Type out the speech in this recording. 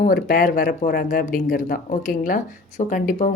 ஒரு பேர் வர போகிறாங்க அப்படிங்கிறது தான். ஓகேங்களா? ஸோ கண்டிப்பாக.